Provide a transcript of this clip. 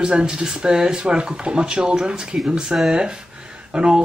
Presented a space where I could put my children to keep them safe, and also.